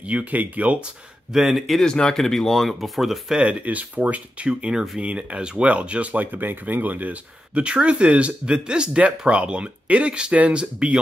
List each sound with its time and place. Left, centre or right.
0.0 s speech: right
1.3 s speech: centre
1.7 s speech: centre
3.3 s speech: centre